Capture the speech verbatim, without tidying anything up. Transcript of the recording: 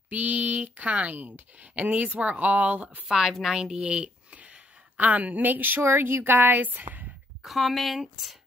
Be kind. And these were all five ninety-eight. Um, make sure you guys comment.